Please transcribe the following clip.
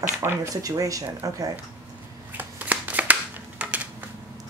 on your situation. Okay.